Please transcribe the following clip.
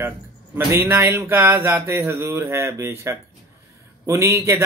Medina इल्म का ज़ाते हजूर है बेशक, उन्हीं के।